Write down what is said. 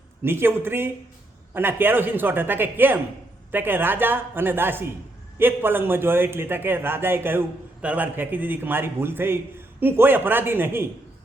નીચે ઉતરી અને આ કેરોસીન શોટ હતા કે કેમ? તો કે રાજા અને દાસી એક પલંગમાં જોયો એટલે. તો કે રાજાએ કહ્યું, તલવાર ફેંકી દીધી કે મારી ભૂલ થઈ, હું કોઈ અપરાધી નહીં.